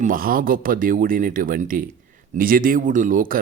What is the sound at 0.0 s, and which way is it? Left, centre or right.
Speech, right.